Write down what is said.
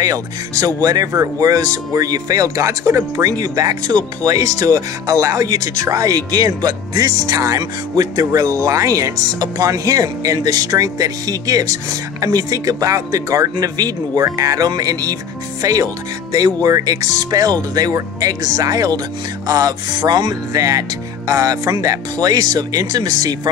So whatever it was where you failed, God's going to bring you back to a place to allow you to try again, but this time with the reliance upon Him and the strength that He gives. I mean, think about the Garden of Eden where Adam and Eve failed. They were expelled. They were exiled from that place of intimacy,